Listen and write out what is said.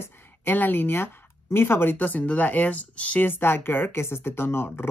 En la línea, mi favorito sin duda es She's That Girl, que es este tono.